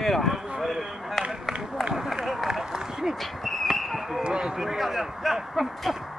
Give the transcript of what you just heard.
Là.